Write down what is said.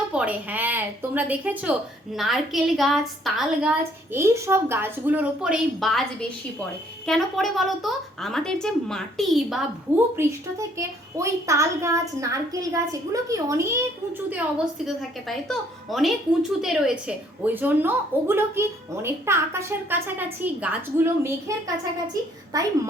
পড়ে? হ্যাঁ, তোমরা দেখেছো নারকেল গাছ, তাল গাছ, এই সব গাছগুলোর ওপরেই বাজ বেশি পড়ে। কেন পড়ে বলো তো? আমাদের যে মাটি বা ভূপৃষ্ঠ থেকে ওই তাল গাছ, নারকেল গাছ এগুলো কি অনেক উঁচুতে অবস্থিত থাকে, তাই তো? অনেক উঁচুতে রয়েছে, ওই জন্য ওগুলো কি অনেকটা আকাশের কাছাকাছি, গাছগুলো মেঘের কাছাকাছি, তাই।